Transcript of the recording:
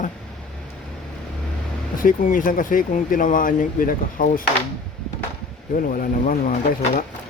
Kasi kung minsan kasi kung tinamaan yung pinaka-housing, yun, wala naman mga guys, wala.